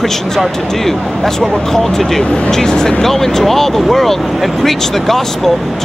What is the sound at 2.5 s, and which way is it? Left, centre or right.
Speech, centre.